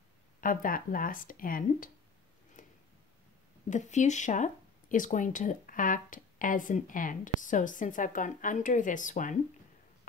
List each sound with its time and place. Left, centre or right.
0.4 s speech: left
2.6 s a sound: left
3.7 s speech: left